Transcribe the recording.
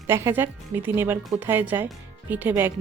দেখা যাক নিতিন এবার কোথায় যায় পিঠে ব্যাগ।